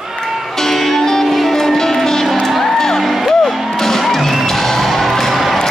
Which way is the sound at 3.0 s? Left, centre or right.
Centre.